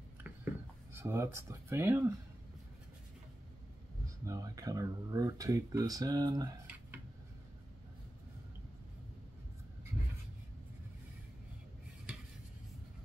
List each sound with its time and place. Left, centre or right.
0.9 s speech: centre
4.3 s speech: centre